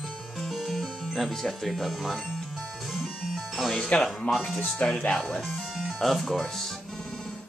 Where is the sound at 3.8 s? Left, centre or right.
Centre.